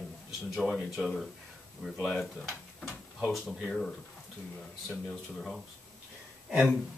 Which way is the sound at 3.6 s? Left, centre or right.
Centre.